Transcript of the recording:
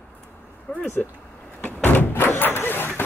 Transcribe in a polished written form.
Where is it?